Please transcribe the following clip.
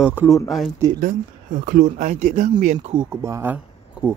ខ្លួនឯងទេដឹង ខ្លួនឯងទេដឹងមានខួរក្បាលខួរ។